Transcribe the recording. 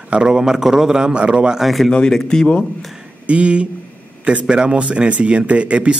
@MarcoRodram, @AngelNoDirectivo, y te esperamos en el siguiente episodio.